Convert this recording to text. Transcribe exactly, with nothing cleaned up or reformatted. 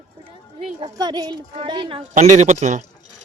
ఒక్క రీల్ కూడా నాకు. పండి రిపోతుందా?